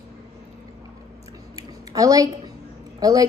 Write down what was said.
I like